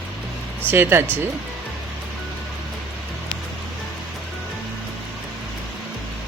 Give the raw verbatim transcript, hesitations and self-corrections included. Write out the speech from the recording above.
சேர்த்தாச்சு.